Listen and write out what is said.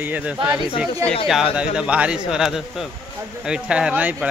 ये दोस्तों अभी देखिए क्या होता है, अभी तो बारिश हो रहा है दोस्तों, अभी ठहरना ही पड़ा।